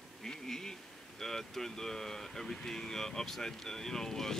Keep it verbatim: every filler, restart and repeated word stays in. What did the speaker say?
He, he uh, turned uh, everything uh, upside, uh, you know, uh,